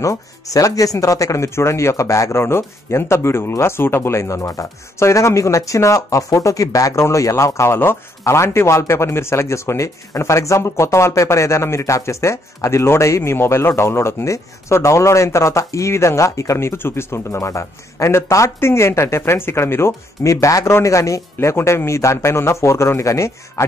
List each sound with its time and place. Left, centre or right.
0.0 s a man's voice: left
17.4 s a man's voice: left